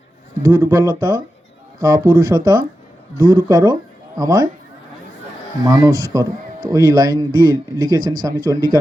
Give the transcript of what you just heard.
দুর্বলতা কাপুরুষতা দূর করো, আমায় মানুষ করো। তো ওই লাইন দিয়ে লিখেছেন স্বামী চণ্ডিকা।